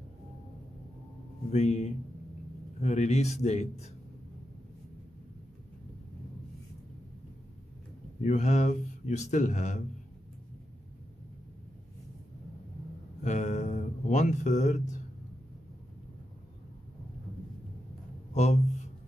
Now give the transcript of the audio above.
the release date, you still have 1/3 of